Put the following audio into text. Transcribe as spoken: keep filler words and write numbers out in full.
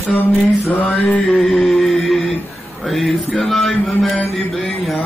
תבניסי ויזכלי ממני.